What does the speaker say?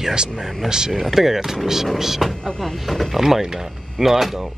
Yes, ma'am. That's it. I think I got 27 cents. Okay. I might not. No, I don't.